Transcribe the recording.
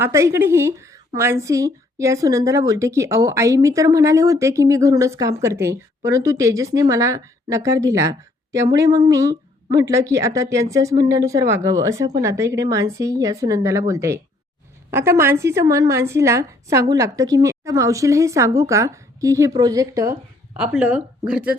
आता इकडे ही मानसी या सुनंदाला बोलते की अहो आई, मी तर म्हणाले होते की मी घरूनच काम करते, परंतु तेजसने मला नकार दिला, त्यामुळे मग मी म्हटलं की आता त्यांच्याच म्हणण्यानुसार वागावं, असं पण आता इकडे मानसी या सुनंदाला बोलते. आता मानसीचं मन मानसीला सांगू लागतं की मी आता मावशीला हे सांगू का की हे प्रोजेक्ट आपलं घरचं.